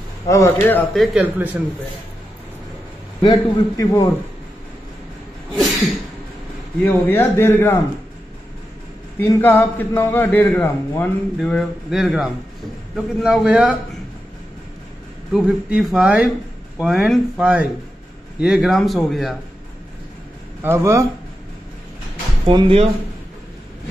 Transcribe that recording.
अब आगे आते हैं कैलकुलेशन पे। 254, ये हो गया 1.5 ग्राम। 3 का हाफ कितना होगा? 1.5 ग्राम, 1 1.5 ग्राम, तो कितना हो गया? 255.5 ये ग्राम्स हो गया। अब फोन दियो।